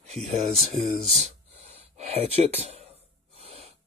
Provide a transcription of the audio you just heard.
He has his hatchet.